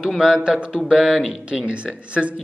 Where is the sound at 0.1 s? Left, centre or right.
Centre.